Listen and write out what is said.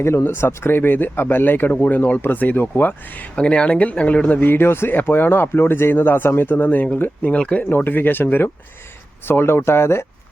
ഒന്ന് സബ്സ്ക്രൈബ് ചെയ്ത് ആ ബെല്ലൈക്കണും കൂടി ഒന്ന് ഓൾ പ്രസ് ചെയ്ത് നോക്കുക. അങ്ങനെയാണെങ്കിൽ ഞങ്ങളിടുന്ന വീഡിയോസ് എപ്പോഴാണോ അപ്ലോഡ് ചെയ്യുന്നത് ആ സമയത്ത് നിന്ന് നിങ്ങൾക്ക് നോട്ടിഫിക്കേഷൻ വരും. സോൾഡ് ഔട്ടാകാതെ.